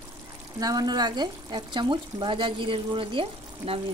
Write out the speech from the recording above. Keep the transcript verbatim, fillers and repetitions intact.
নামানোর আগে এক চামচ ভাজা জিরের গুঁড়ো দিয়ে নামিয়ে।